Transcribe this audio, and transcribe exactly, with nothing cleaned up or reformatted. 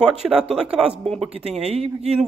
Pode tirar todas aquelas bombas que tem aí, que não